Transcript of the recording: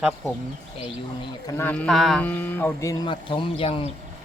ครับผม แกอยู่นี่ขนาดตาเอาดินมาถมยัง